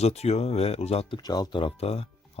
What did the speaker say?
Uzatıyor ve uzattıkça alt tarafta.